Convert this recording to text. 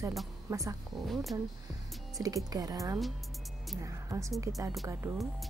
Sendok Masako dan sedikit garam. Nah, langsung kita aduk-aduk.